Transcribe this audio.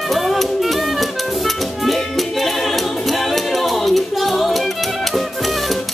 Oh, yeah. Make me down a pallet on your floor.